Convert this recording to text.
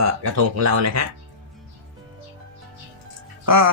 กระทงของเรานะฮะ ก็